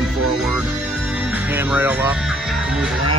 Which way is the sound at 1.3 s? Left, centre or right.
Centre.